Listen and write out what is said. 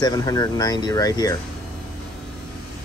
790 right here.